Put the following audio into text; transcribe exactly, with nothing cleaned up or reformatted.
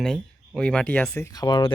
নেই, ওই মাটি আছে, খাবারও।